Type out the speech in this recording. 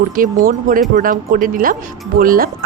ঠাকুরকে মন ভরে প্রণাম করে নিলাম, বললাম।